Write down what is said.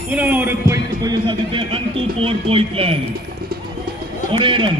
ಪುನಃ ಅವರು ಪೋಯ್ತು ಪೊಯ್ಯುವ ಸಾಧ್ಯತೆ. ಅಂತೂ 4 ಪೋಯ್ತ್ಲನ್. ஒரே ರನ್.